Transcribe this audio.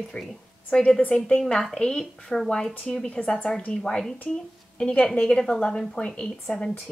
3. So I did the same thing, math 8 for y2 because that's our dy dt, and you get negative 11.872.